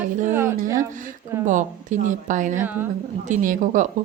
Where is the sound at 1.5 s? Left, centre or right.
Right.